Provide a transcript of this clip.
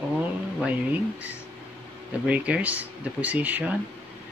All wirings, the breakers, the position.